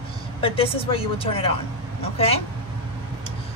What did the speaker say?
But this is where you would turn it on, okay?